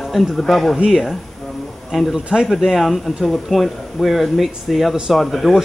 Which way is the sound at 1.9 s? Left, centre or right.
Centre.